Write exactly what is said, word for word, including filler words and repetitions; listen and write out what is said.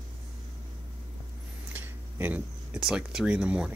And it's like three in the morning.